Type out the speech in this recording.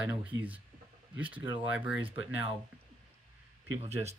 I know he's used to go to libraries, but now people just